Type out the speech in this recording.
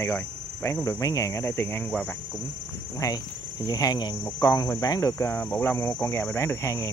Rồi bán cũng được mấy ngàn ở đây, tiền ăn quà vặt cũng hay. Hình như 2.000 một con mình bán được, bộ lông một con gà mình bán được 2.000.